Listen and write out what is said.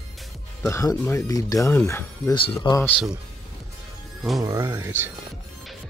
The hunt might be done. This is awesome. All right.